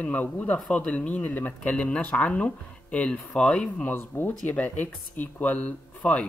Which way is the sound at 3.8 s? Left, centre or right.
Left.